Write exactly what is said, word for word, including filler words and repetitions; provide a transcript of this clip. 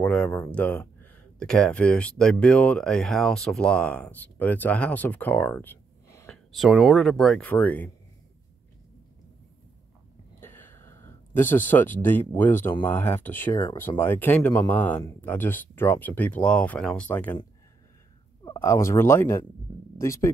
Whatever, the, the catfish, they build a house of lies, but it's a house of cards. So in order to break free, this is such deep wisdom, I have to share it with somebody. It came to my mind. I just dropped some people off, and I was thinking, I was relating it. These people.